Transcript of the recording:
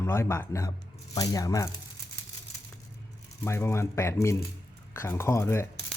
300 บาทนะครับใบยาวมาก ใบประมาณ 8 มิลขางข้อด้วย